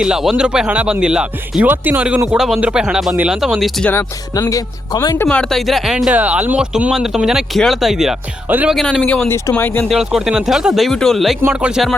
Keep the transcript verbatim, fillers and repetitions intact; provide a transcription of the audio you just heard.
ಇಲ್ಲ, ಒಂದು ರೂಪಾಯಿ ಹಣ ಬಂದಿಲ್ಲ, ಇವತ್ತಿನವರೆಗೂ ಕೂಡ ಒಂದು ರೂಪಾಯಿ ಹಣ ಬಂದಿಲ್ಲ ಅಂತ ಒಂದಿಷ್ಟು ಜನ ನನಗೆ ಕಮೆಂಟ್ ಮಾಡ್ತಾ ಇದ್ದೀರಾ. ಆ್ಯಂಡ್ ಆಲ್ಮೋಸ್ಟ್ ತುಂಬ ಅಂದರೆ ತುಂಬ ಜನ ಕೇಳ್ತಾ ಇದ್ದೀರಾ. ಅದ್ರ ಬಗ್ಗೆ ನಾನು ನಿಮಗೆ ಒಂದಿಷ್ಟು ಮಾಹಿತಿ ಅಂತ ತಿಳಿಸ್ಕೊಡ್ತೀನಿ ಅಂತ ಹೇಳ್ತಾ, ದಯವಿಟ್ಟು ಲೈಕ್ ಮಾಡ್ಕೊಳ್ಳಿ, ಶೇರ್.